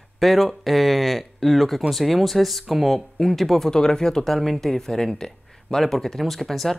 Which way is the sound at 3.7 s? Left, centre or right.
Centre.